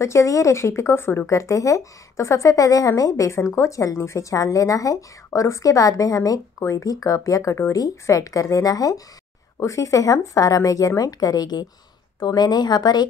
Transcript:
तो चलिए रेसिपी को शुरू करते हैं। तो सबसे पहले हमें बेसन को छलनी से छान लेना है और उसके बाद में हमें कोई भी कप या कटोरी सेट कर लेना है, उसी से हम सारा मेजरमेंट करेंगे। तो मैंने यहाँ पर एक